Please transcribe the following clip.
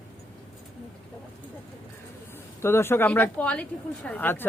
তো দর্শক আমরা কোয়ালিটি ফুল শাড়ি। আচ্ছা।